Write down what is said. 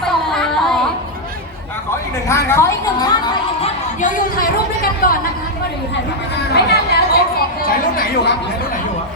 สองท่านเหรอ ขออีกหนึ่งท่านครับ ขออีกหนึ่งท่านค่ะอีกหนึ่งท่านเดี๋ยวอยู่ถ่ายรูปด้วยกันก่อนนะคะก็เดี๋ยวอยู่ถ่ายรูปด้วยกันก่อน ไม่ทันแล้วเจ็บ ใช้รุ่นไหนอยู่ครับใช้รุ่นไหนอยู่ครับ